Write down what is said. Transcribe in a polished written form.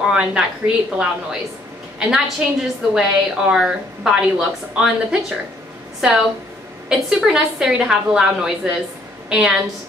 On that create the loud noise. And that changes the way our body looks on the picture. So it's super necessary to have the loud noises, and